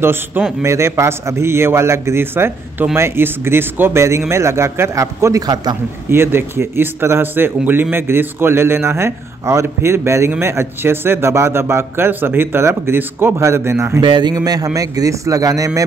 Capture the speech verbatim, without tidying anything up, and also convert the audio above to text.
दोस्तों मेरे पास अभी ये वाला ग्रीस है, तो मैं इस ग्रीस को बेरिंग में लगाकर आपको दिखाता हूँ। ये देखिए, इस तरह से उंगली में ग्रीस को ले लेना है और फिर बेरिंग में अच्छे से दबा दबा कर सभी तरफ ग्रीस को भर देना है। बेरिंग में हमें ग्रीस लगाने में।